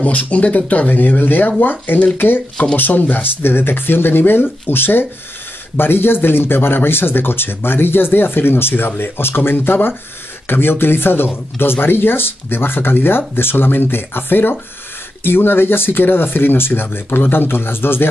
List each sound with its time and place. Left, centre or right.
0.0 s speech: left